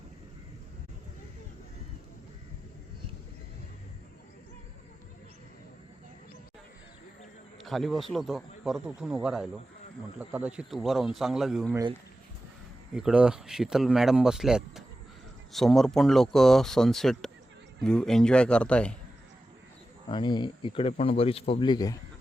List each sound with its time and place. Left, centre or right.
7.6 s speech: centre
12.9 s speech: centre
20.1 s speech: centre